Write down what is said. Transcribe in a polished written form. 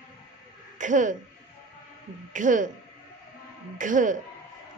K, G, G.